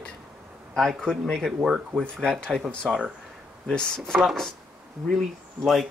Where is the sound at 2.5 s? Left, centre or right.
Centre.